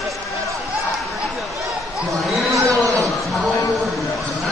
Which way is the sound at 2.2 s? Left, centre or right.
Centre.